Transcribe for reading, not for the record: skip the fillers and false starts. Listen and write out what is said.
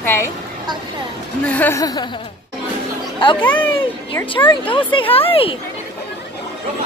Okay. Okay. Okay, your turn. Go say hi.